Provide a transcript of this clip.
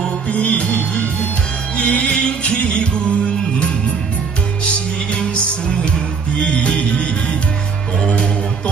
边，引起阮心酸悲。孤单。